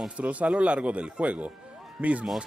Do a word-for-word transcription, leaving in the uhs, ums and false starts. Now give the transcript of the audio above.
Monstruos a lo largo del juego, mismos.